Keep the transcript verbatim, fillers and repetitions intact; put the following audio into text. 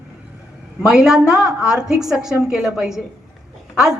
महिलांना आर्थिक सक्षम केलं पाहिजे. आज.